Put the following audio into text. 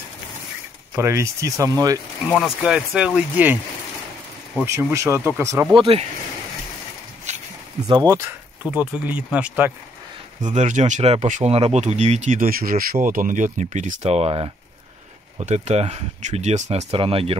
Провести со мной, можно сказать, целый день. В общем, вышел я только с работы. Завод тут вот выглядит наш так. За дождем вчера я пошел на работу к 9, дождь уже шел, вот он идет не переставая. Вот это чудесная сторона Германии.